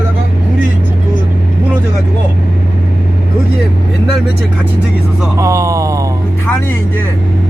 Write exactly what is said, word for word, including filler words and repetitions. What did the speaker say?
하다가 굴이 그 무너져 가지고 거기에 맨날 며칠 갇힌 적이 있어서 아. 그 탄이 이제.